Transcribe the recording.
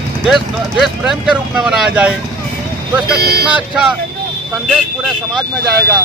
देश प्रेम के रूप में मनाया जाए तो इसका कितना अच्छा संदेश पूरे समाज में जाएगा।